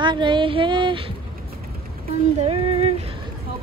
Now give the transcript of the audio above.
आ रहे हैं अंदर।